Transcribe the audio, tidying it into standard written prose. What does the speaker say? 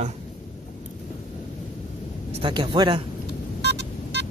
Está aquí afuera.